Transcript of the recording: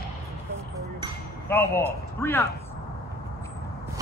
Foul ball. 3 outs.